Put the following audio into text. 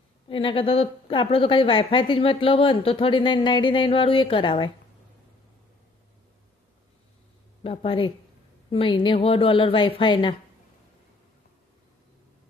એના કરતાં તો આપણે તો ખાલી વાઈફાઈથી જ મતલબ હોય ને, તો 39.99 વાળું એ કરાવાય. બાપા રે, મહિને $100 વાઈફાઈના.